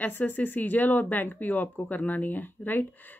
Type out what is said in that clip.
SSC CGL और bank PO आपको करना नहीं है, राइट।